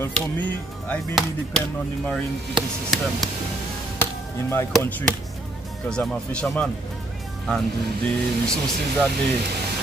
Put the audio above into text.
Well, for me, I mainly depend on the marine ecosystem in my country because I'm a fisherman, and the resources that the